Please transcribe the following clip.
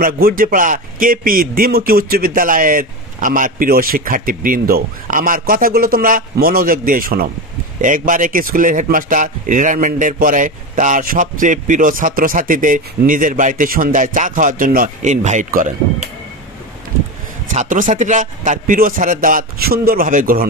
গুর্জিপাড়া KP দ্বিমুখী উচ্চ বিদ্যালয়ের আমার প্রিয় শিক্ষার্থীবৃন্দ, আমার কথাগুলো তোমরা মনোযোগ দিয়ে শোনো। একবার এক স্কুলের হেডমাস্টার রিটায়ারমেন্টের পরে তার সবচেয়ে প্রিয় ছাত্রছাত্রীদের নিজের বাড়িতে সন্ধ্যায় চা খাওয়ার জন্য ইনভাইট করেন। ছাত্রছাত্রীরা তার প্রিয় স্যারের দাওয়াত সুন্দরভাবে গ্রহণ।